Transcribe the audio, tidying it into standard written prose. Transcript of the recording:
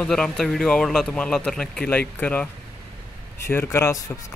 जर आमचा व्हिडिओ आवडला तुम्हाला तर नक्की लाईक करा, शेअर करा, सबस्क्राईब.